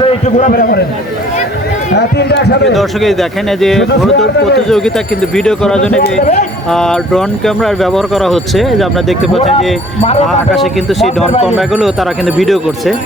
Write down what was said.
একটু ঘোরাফেরা করেন। হ্যাঁ, তিনটা একসাথে। দর্শক, এই দেখেন, এই যে ঘোড়দৌড় প্রতিযোগিতা কিন্তু ভিডিও করার জন্য যে ড্রোন ক্যামেরার ব্যবহার করা হচ্ছে। এই যে আপনারা দেখতে পাচ্ছেন যে আকাশে কিন্তু সেই ড্রোন ক্যামেরাগুলো তারা কিন্তু ভিডিও করছে।